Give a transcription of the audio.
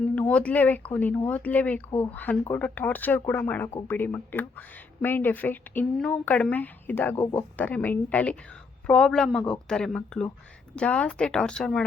ನೀನು ಓದಲೇಬೇಕು, ನೀನು ಓದಲೇಬೇಕು ಅಂದ್ಕೊಂಡು ಟಾರ್ಚರ್ ಕೂಡ ಮಾಡೋಕೆ ಹೋಗಬೇಡಿ. ಮಕ್ಕಳು ಮೈಂಡ್ ಎಫೆಕ್ಟ್ ಇನ್ನೂ ಕಡಿಮೆ ಇದಾಗೋಗಿ ಹೋಗ್ತಾರೆ, ಮೆಂಟಲಿ ಪ್ರಾಬ್ಲಮ್ ಆಗಿ ಹೋಗ್ತಾರೆ ಮಕ್ಕಳು. ಜಾಸ್ತಿ ಟಾರ್ಚರ್.